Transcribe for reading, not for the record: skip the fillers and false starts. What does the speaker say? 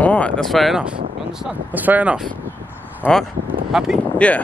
All right, that's fair enough. You understand? That's fair enough. All right. Happy? Yeah.